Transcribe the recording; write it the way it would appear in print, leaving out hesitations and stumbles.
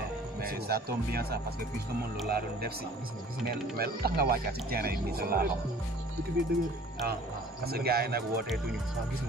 Mais ça tombe bien sax, parce que puisque man loolu laa doon def si. Mais lu tax nga wàccaat si terrain bi sax laa xam. Dëkk bi dëgër. Ah, parce que gars yi nag wootee tuñu. Waaw, gis nga.